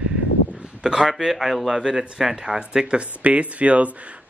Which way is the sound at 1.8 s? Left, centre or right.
Centre.